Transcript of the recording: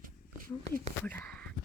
어, 이뻐라.